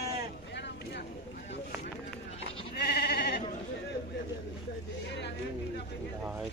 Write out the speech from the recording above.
இந்த.